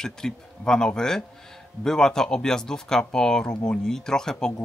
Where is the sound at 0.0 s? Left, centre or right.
Centre.